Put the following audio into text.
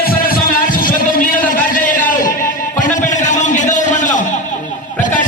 స్వామి ఆశీస్సులతో మీనగ రాజయ్య గారు, కొండపేట గ్రామం, గిద్దలూరు మండలం, ప్రకాశం.